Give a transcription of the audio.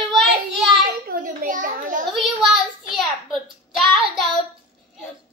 You want to see our McDonald's. If you want to see our McDonald's.